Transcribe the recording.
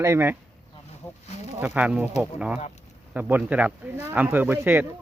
ได้ไหม สะพานหมู่6เนาะตำบลจรัสอำเภอบัวเชษ